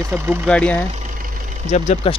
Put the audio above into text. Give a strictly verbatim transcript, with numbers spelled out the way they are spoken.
ये सब बुक गाड़ियाँ हैं। जब जब।